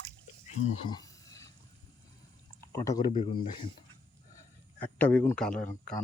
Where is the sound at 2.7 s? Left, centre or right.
Centre.